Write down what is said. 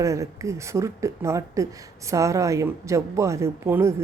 சுருட்டு, நாட்டு சாராயம், ஜவ்வாது, புனுகு.